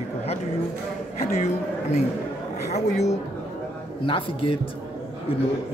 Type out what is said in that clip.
How do you, I mean, how will you navigate, you know,